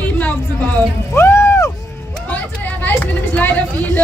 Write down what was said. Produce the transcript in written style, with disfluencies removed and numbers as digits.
Aufzubauen. Heute erreichen wir nämlich leider viele.